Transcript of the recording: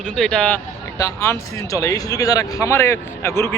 পর্যন্ত এটা একটা আনসিজন চলে। এই সুযোগে যারা খামারে গরু।